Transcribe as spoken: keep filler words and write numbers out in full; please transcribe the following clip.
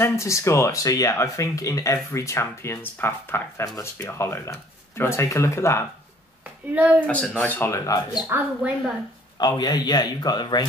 Centiskorch. So yeah, I think in every Champions Path pack there must be a holo then. Do you want to take a look at that? No. That's a nice holo, that is. Yeah, I have a rainbow. Oh yeah, yeah, you've got the rainbow.